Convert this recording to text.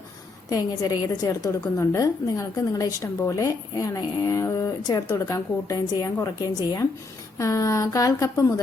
തേങ്ങ ചിരകിയത് ചേർത്ത് കൊടുക്കുന്നുണ്ട്. നിങ്ങൾക്ക് നിങ്ങളുടെ ഇഷ്ടം പോലെ ചേർത്ത് കൊടുക്കാം, കൂട്ടുകയും ചെയ്യാം, കുറയ്ക്കുകയും ചെയ്യാം. 1/4 കപ്പ് മുതൽ